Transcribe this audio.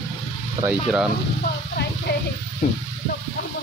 ត្រីច្រើន។ ត្រីទេ។